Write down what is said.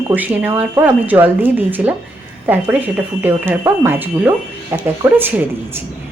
কষিয়ে নেওয়ার পর আমি জল দিয়ে দিয়েছিলাম, তারপরে সেটা ফুটে ওঠার পর মাছগুলো এক এক করে ছেড়ে দিয়েছি।